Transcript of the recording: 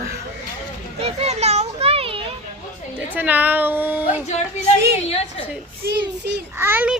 त्याचं नाव काय आहे? त्याचं नाव सील, सील आणि.